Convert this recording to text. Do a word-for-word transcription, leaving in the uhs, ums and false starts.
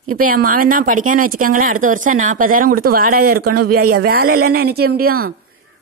இப்போ என் மகன் தான் படிக்கான்னு வச்சுக்கோங்களேன், அடுத்த வருஷம் நாற்பதாயிரம் கொடுத்து வாடகை இருக்கணும். வே- வேலை இல்லைன்னா என்ன செய்ய முடியும்?